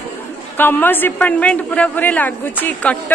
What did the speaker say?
Commerce department ପୁରାପୁରି ଲାଗୁଛି କଟକ।